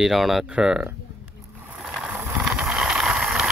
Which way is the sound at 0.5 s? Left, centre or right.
Right.